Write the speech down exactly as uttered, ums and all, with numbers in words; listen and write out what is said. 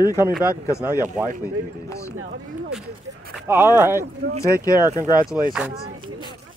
Are you coming back? Because now you have Wyfleet duties. No. All right. Take care. Congratulations.